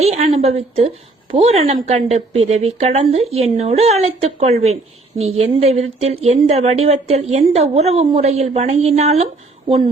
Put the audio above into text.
அனுபவித்து பூரணம் கண்டு பிறவி கடந்து என்னோடு அழைத்துக் கொள்வேன். நீ எந்த விதத்தில், எந்த வடிவத்தில், எந்த உறவு முறையில் வணங்கினாலும் உன்